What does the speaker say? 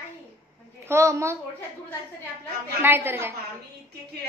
हो मग. थोडक्यात दूर जायचं तरी आपला नाही तर काय. आम्ही इतके खेळ.